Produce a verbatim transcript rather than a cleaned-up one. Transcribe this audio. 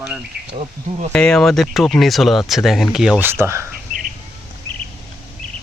এই আমাদের টোপ নিয়ে চলে যাচ্ছে, দেখেন কি অবস্থা।